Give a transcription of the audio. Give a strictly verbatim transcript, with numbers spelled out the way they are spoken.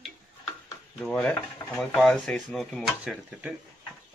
ഇതുപോലെ നമ്മൾ പാതി സൈസ് നോക്കി മുറിച്ചെടുത്തിട്ട്.